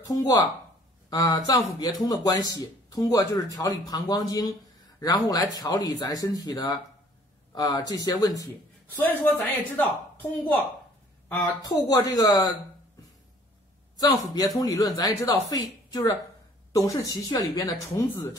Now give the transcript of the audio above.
通过脏腑别通的关系，通过就是调理膀胱经，然后来调理咱身体的这些问题。所以说咱也知道，透过这个脏腑别通理论，咱也知道肺就是董氏奇穴里边的虫子。